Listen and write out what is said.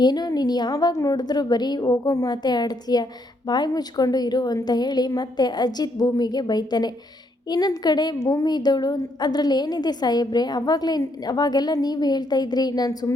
ಏನೋ ನೀನು ಯಾವಾಗ ನೋಡಿದ್ರೂ ಬರೀ ಹೋಗೋ ಮಾತೇ ಆಡ್ತೀಯ, ಬಾಯಿ ಮುಚ್ಕೊಂಡು ಇರು ಅಂತ ಹೇಳಿ ಮತ್ತೆ ಅಜಿತ್ ಭೂಮಿಗೆ ಬೈತಾನೆ. ಇನ್ನೊಂದು ಕಡೆ ಭೂಮಿ ಇದ್ದವಳು, ಅದರಲ್ಲಿ ಏನಿದೆ ಸಾಹೇಬ್ರೆ, ಅವಾಗೆಲ್ಲ ನೀವು ಹೇಳ್ತಾ ಇದ್ರಿ ನಾನು ಸುಮ್ಮನೆ.